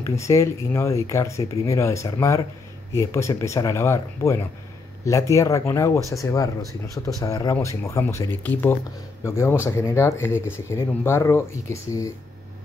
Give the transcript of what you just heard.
Pincel y no dedicarse primero a desarmar y después empezar a lavar. Bueno, la tierra con agua se hace barro. Si nosotros agarramos y mojamos el equipo, lo que vamos a generar es de que se genere un barro y que se